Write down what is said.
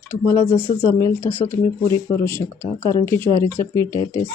तुम्हाला जसं जमेल तसं तुम्ही पुरी करू शकता, कारण की ज्वारीचं पीठ आहे ते.